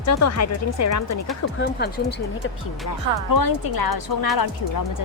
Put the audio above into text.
เจ้าตัว Hydrating Serum ตัวนี้ก็คือเพิ่มความชุ่มชื้นให้กับผิวแหละ ค่ะ เพราะว่าจริงๆ แล้วช่วงหน้าร้อนผิวเรามันจะ